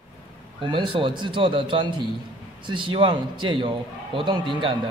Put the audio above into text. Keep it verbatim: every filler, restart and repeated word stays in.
我们所制作的专题是希望借由活动顶杆的。